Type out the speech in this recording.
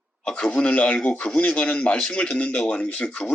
그분을 알고 그분에 관한 말씀을 듣는다고 하는 것은 그분